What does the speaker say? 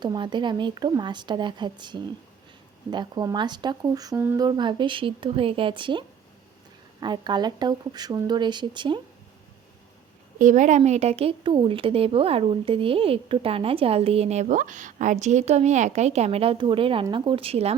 তোমাদের আমি একটু মাছটা দেখাচ্ছি। দেখো মাছটা খুব সুন্দরভাবে সিদ্ধ হয়ে গেছে আর কালারটাও খুব সুন্দর এসেছে। এবার আমি এটাকে একটু উল্টে দেব আর উল্টে দিয়ে একটু টানা জাল দিয়ে নেব। আর যেহেতু আমি একাই ক্যামেরা ধরে রান্না করছিলাম,